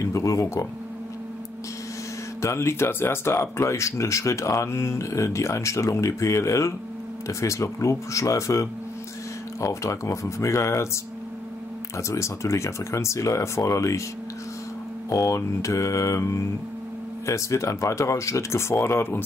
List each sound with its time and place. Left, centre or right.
0.0 s speech: left
2.4 s speech: left
12.0 s speech: left
15.0 s speech: left